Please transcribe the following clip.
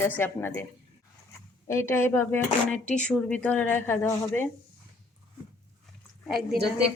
আছে আপনাদের। এইটা এভাবে এখন টিস্যুর ভিতরে রেখা দেওয়া হবে একদিনের।